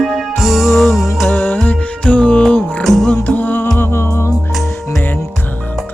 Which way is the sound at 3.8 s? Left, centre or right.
Left.